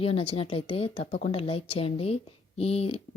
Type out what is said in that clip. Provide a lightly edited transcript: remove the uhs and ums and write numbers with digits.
Video నచ్చినట్లయితే తప్పకుండా like చేయండి. ఈ